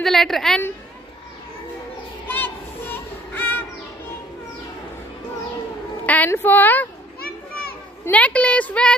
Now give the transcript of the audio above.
The letter N. N for necklace. Very